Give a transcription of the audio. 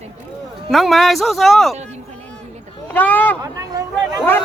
น้องไม้สู้ น้องวัน